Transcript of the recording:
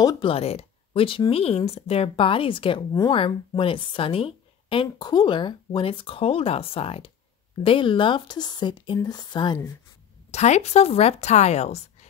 Cold-blooded, which means their bodies get warm when it's sunny and cooler when it's cold outside. They love to sit in the sun. Types of reptiles.